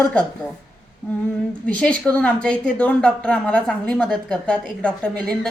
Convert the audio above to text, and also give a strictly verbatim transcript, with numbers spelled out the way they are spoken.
करतो. विशेष करून आमच्या इथे दोन डॉक्टर आम्हाला चांगली मदत करतात. एक डॉक्टर मिलिंद.